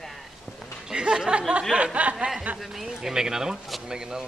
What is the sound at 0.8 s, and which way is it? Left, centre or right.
Speech, centre.